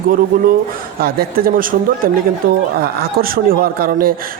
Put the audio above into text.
গরুগুলো দেখতে যেমন সুন্দর তেমনি কিন্তু আকর্ষণীয় হওয়ার কারণে।